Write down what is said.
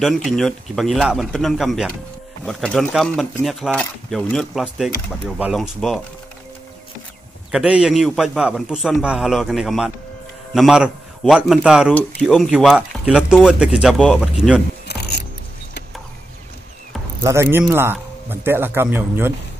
Don kinyut ki bangila ban penon kambiang. Bat kadon kam ban peniak la ya unyut plastik bat yo balong sebo. Kadai yang i upat ba ban pusan ba halo kene kamat. Namar wat mentaru ki om ki wa ki latu te ki jabo bat kinyut. Lada ngimla ban te la kam ya unyut.